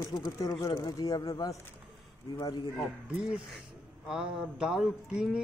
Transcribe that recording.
उसको कितने रुपए रखने चाहिए अपने पास बीमारी के लिए? और 20 दारू पीनी।